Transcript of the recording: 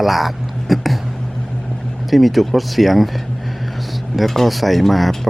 ลาด ที่มีจุกลดเสียง แล้วก็ใส่มา